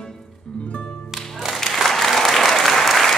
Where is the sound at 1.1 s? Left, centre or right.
Centre.